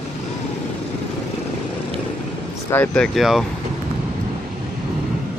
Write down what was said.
Skytech, yo.